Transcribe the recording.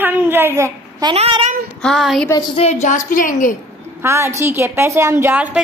हम जाते हैं, है ना आराम? हाँ, ये पैसे से जहाज पे जाएंगे। हाँ ठीक है, पैसे हम जहाज पे।